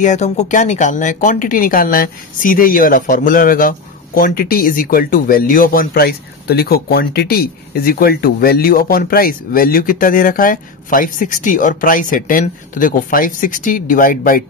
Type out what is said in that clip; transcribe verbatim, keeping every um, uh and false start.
है तो हमको क्या निकालना है, क्वांटिटी निकालना है। सीधे ये वाला फॉर्मूला लगाओ, quantity is equal to value upon price. तो लिखो quantity is equal to value upon price. Value कितना दे रखा है पाँच सौ साठ और प्राइस है टेन। तो देखो पाँच सौ साठ डिवाइड बाय।